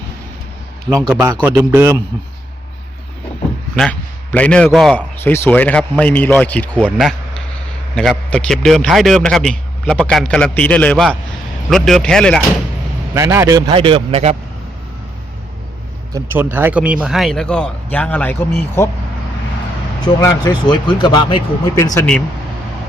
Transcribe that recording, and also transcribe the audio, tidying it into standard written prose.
ร่องกระบะก็เดิมๆนะ liner ก็สวยๆนะครับ ไม่มีรอยขีดข่วนนะ นะครับตะเข็บเดิมท้ายเดิมนะครับนี่รับประกันการันตีได้เลยว่ารถเดิมแท้เลยล่ะ หน้าเดิมท้ายเดิมนะครับ กันชนท้ายก็มีมาให้แล้วก็ยางอะไหล่ก็มีครบ ช่วงล่างสวยๆพื้นกระบะไม่ผุไม่เป็นสนิม